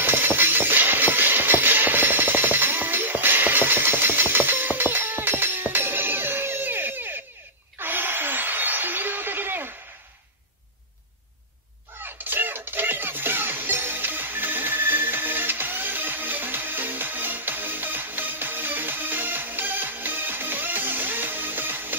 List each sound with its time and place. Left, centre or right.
0.0 s music: right
7.8 s a sound: right
12.0 s music: right